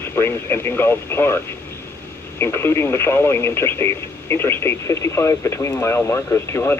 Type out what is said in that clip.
Springs and Ingalls Park, including the following interstates: Interstate 55 between mile markers 200.